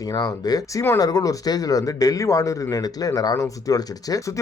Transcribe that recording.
வந்து சீமான் அவர்கள் ஒரு ஸ்டேஜில் வந்து டெல்லி வானூர்தி நிலையத்தில் என்ன ராணுவம் சுத்தி வளைச்சிருச்சு. சுத்தி